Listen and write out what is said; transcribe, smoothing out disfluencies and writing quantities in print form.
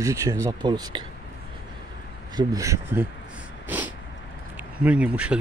Życie za Polskę, żebyśmy my nie musieli.